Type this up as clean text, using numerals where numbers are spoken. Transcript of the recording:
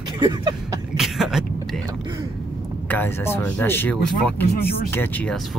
God damn. Guys, I swear that shit was fucking sketchy as fuck.